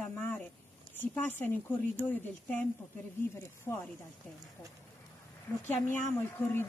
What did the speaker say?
Mare si passano in corridoio del tempo per vivere fuori dal tempo. Lo chiamiamo il corridoio.